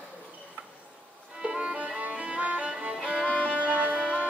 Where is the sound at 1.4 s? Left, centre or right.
Centre.